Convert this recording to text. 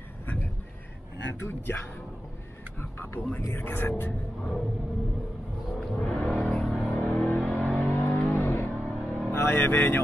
Hát tudja, a papó megérkezett. Áj,